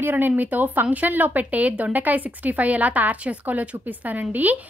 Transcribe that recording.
నేను మీతో ఫంక్షన్లో పెట్టే దొండకాయ 65 ఎలా తయారు చేసుకోవాలో చూపిస్తానండి.